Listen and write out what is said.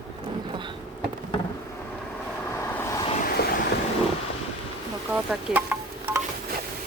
นี่ค่ะ แล้วก็จะเก็บ